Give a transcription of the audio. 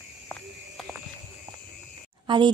আর এই